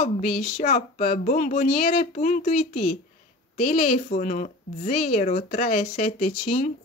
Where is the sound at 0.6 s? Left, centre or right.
Left.